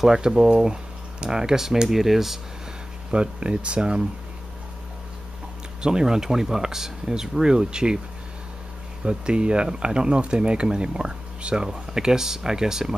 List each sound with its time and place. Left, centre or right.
0.0 s speech: centre
3.1 s speech: right
5.8 s speech: centre
9.0 s speech: right